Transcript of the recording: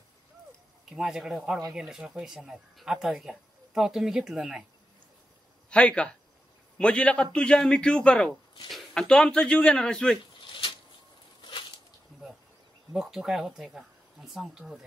की माझ्याकडे खोडवा गेल्याशिवाय पैसे नाहीत, आताच घ्या, तेव्हा तुम्ही घेतलं नाही. हाय का? म्हणजे का तुझ्या आम्ही क्यू करावं आणि तो आमचा जीव घेणार आहेस होय? बरं, बघतो काय होतंय का आणि सांगतो उद्या.